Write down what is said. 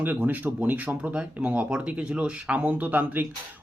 ঘনিষ্ঠ বণিক সম্প্রদায় এবং অপরদিকে ছিল সামন্ততান্ত্রিক।